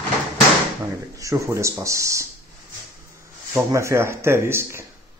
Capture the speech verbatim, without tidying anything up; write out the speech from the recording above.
هايليك شوفوا l'espace، donc ما فيها حتى risque.